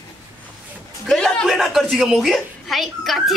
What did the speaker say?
कैला तू एना कर छी के मौगी? हाय कथी।